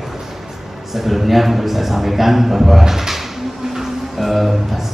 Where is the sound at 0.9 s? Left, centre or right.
Centre.